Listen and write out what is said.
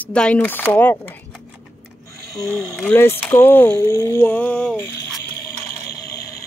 Dinosaur. Let's go. Wow.